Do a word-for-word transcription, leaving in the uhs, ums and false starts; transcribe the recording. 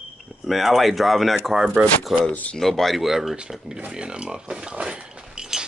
Man, I like driving that car, bro, because nobody will ever expect me to be in that motherfucking car.